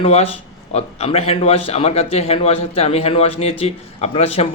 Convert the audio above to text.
Wash, আমরা hand wash, আমার কাছে হ্যান্ড ওয়াশ হচ্ছে, আমি হ্যান্ড ওয়াশ নিয়েছি। আপনারা শ্যাম্পু।